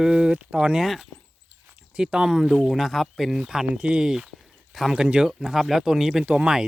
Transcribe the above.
คือตอนนี้ ที่ต้อมดูนะครับ เป็นพันธุ์ที่ ทำกันเยอะนะครับ แล้วตัวนี้เป็นตัวใหม่